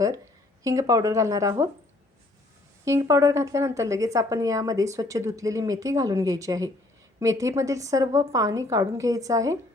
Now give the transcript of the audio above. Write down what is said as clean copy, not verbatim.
हिंग पावडर घालणार आहोत. हिंग पावडर घातल्यानंतर लगेच आपण यामध्ये स्वच्छ धुतलेली मेथी घालून घ्यायची आहे. मेथीमधील सर्व पाणी काढून घ्यायचं आहे.